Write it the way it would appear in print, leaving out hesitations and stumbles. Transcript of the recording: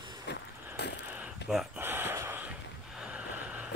But.